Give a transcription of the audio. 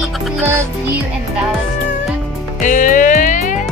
Love you and balance. Eh!